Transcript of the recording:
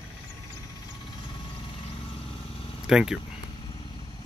Thank you.